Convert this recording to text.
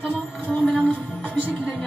Tamam, tamam ben anladım. Bir şekilde.